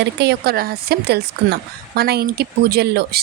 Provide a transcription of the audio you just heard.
గరిక యొక్క రహస్యం తెలుసుకుందాం. మన ఇంటి పూజల్లో.